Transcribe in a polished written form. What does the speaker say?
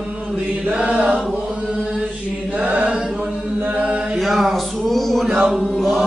غلاظ شداد لا يعصون الله.